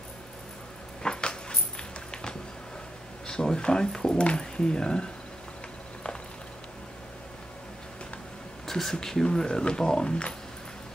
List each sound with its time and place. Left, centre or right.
1.0 s dog: left
3.3 s speech: centre
8.6 s a sound: centre
9.0 s speech: centre